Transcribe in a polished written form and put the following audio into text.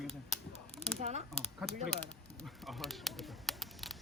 괜찮아? 괜찮아? 어, 같이 브레이크. 물려버려라. 아, 씨, 됐다.